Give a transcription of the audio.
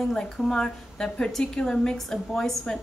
Like Kumar, that particular mix of boy sweat.